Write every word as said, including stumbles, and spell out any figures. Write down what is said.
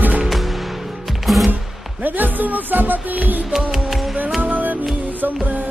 Me diese unos zapatitos del ala de mi sombrero.